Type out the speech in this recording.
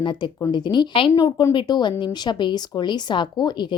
ತೆಕ್ಕೊಂಡಿದ್ದೀನಿ. Time ನೋಡ್ಕೊಂಡ್ಬಿಟ್ಟು 1 ನಿಮಿಷ ಬೇಯಿಸ್ಕೊಳ್ಳಿ ಸಾಕು. ಈಗ.